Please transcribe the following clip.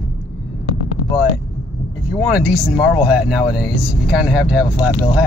But if you want a decent marble hat nowadays, you kind of have to have a flat bill hat.